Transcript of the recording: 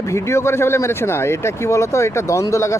Video করেছে বলে মেরেছে না, এটা কি বলতো, এটা দ্বন্দ্ব লাগা।